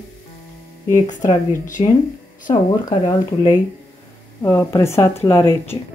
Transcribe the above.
extra virgin sau oricare alt ulei presat la rece.